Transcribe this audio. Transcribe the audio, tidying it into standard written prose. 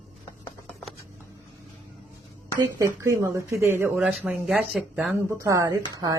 Tek tek kıymalı pide ile uğraşmayın. Gerçekten bu tarif harika.